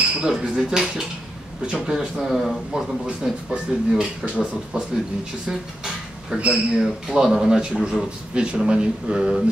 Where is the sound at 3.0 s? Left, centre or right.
Centre.